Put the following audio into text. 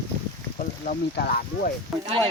เรามีตลาดด้วย